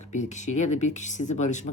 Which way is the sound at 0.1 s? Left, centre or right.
Left.